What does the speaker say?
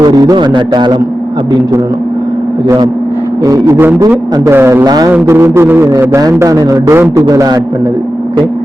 ஒரு இதுவும் அண்ணா டாலம் அப்படின்னு சொல்லணும். ஓகேவா? இது வந்து அந்த லாங்கிறது வந்து வேண்டான்னு டோன்ட்டு பதிலாக ஆட் பண்ணது. ஓகே.